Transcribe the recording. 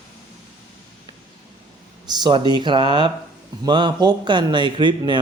สวัสดีครับ มาพบกันในคลิปแนว